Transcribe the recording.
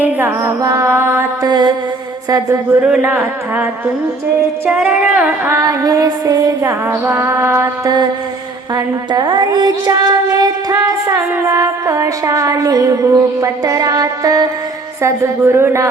गावात. सद्गुरुनाथा तुमचे चरण आहे से गावात. अंतरीच्या व्यथा सांगा कशा लिहू पत्रात. सद्गुरुना.